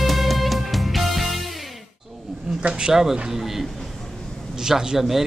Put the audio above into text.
Sou um capixaba de Jardim América.